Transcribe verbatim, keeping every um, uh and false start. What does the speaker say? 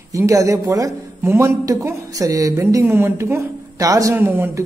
இங்கே அதே போல் மூமெண்ட்டுக்கும் சரி பெண்டிங் மூமெண்ட்டுக்கும் டார்ஷனல் மூமெண்ட்டுக்கும்.